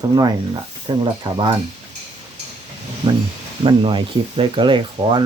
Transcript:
ทั้งน้อยนั่นล่ะเทิงรัฐบาล มันหน่อยคลิปเลยก็เลยขอ